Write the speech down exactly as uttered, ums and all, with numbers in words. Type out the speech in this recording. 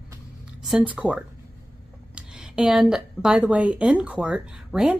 Since court. And by the way, in court, Randy